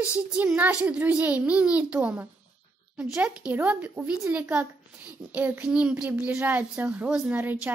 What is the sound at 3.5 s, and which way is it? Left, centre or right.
A child's voice, right.